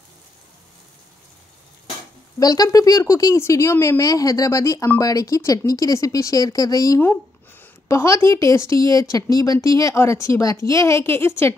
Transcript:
Welcome to pure cooking. इस video में मैं हैदराबादी अम्बाड़े की चटनी की रेसिपी शेयर कर रही हूँ। बहुत ही टेस्टी ये चटनी बनती है और अच्छी बात यह है कि इस चटनी